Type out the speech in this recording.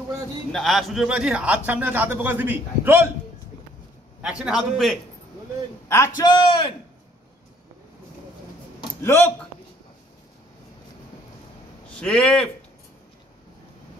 না, হ্যাঁ, সূর্যের উপরে আছিস, হাত সামনে আছে, হাতে ফোকাস দিবি। রোল, অ্যাকশনে হাত উঠবে। Action, look, shift.